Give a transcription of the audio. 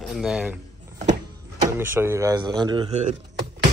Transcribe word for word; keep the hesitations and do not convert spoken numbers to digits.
And then let me show you guys the underhood.